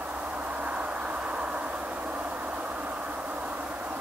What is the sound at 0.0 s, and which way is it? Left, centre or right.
Vehicle, right.